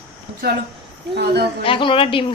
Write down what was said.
চলো খাওয়া দাওয়া করি। এখন ওরা ডিম।